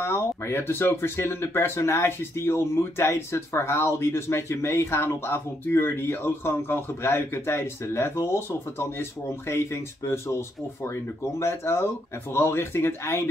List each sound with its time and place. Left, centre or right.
0.0 s speech: left
11.3 s speech: left